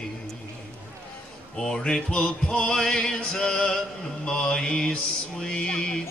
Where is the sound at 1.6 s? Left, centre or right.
Centre.